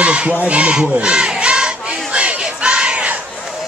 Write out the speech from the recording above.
A flag on the play.